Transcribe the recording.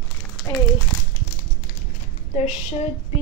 There should be.